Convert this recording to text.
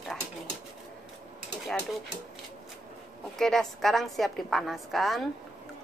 Dah nih. Jadi aduk. Oke dah, sekarang siap dipanaskan.